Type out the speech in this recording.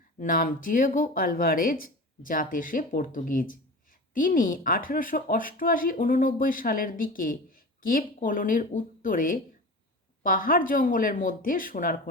নাম Diego Alvarez, জাতে সে Portuguese. তিনি 1888-89 সালের দিকে কেপ কলোনির উত্তরে পাহাড় জঙ্গলের মধ্যে সোনার